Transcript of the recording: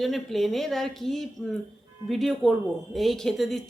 জন্য প্লেনের আর কি ভিডিও করব, এই খেতে দিচ্ছে।